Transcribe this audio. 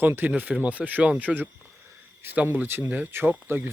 Konteyner firması. Şu an çocuk İstanbul içinde çok da güzel.